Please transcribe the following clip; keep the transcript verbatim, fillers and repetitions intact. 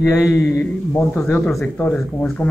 Y hay montos de otros sectores, como es